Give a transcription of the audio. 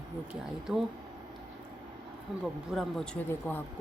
여기 아이도 한번 물 한번 줘야 될 것 같고.